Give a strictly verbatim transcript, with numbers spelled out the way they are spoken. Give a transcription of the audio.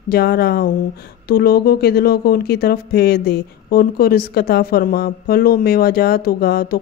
जा रहा हूँ। तू लोगों के दिलों को उनकी तरफ फेर दे और उनको रिज़्क़ अता फरमा, फलों मेवाजात उगा। तो।